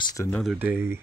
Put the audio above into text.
Just another day.